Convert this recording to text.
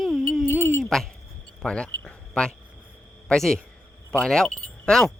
ไป ปล่อยแล้ว ไป ไปสิ ปล่อยแล้ว เอ้า